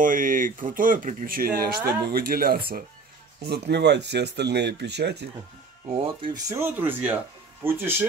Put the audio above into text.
И крутое приключение, чтобы выделяться, затмевать все остальные печати. Вот и все, друзья. Путешествие.